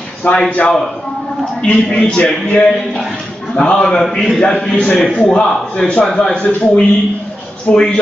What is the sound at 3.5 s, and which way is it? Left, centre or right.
Speech, left.